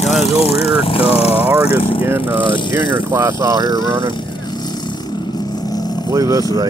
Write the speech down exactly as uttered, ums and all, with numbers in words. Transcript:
Guys, over here at uh, Argus again, uh, junior class out here running. I believe this is a